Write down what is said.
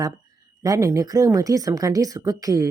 และหนึ่งในเครื่องมือที่สำคัญที่สุดก็คือ